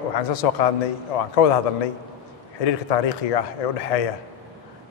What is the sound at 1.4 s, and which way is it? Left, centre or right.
Speech, left.